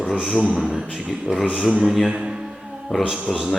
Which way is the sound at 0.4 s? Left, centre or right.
Right.